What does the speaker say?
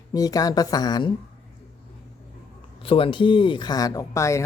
มีการประสาน ส่วนที่ขาดออกไป